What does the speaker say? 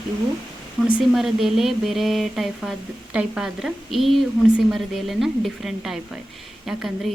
ಇವು ಹುಣಸೆ ಮರದ ಎಲೆ ಬೇರೆ ಟೈಪ್ ಆದ್ರೆ ಈ ಹುಣಸೆ ಮರದ ಎಲೆನ ಡಿಫ್ರೆಂಟ್ ಟೈಪ್, ಯಾಕಂದರೆ.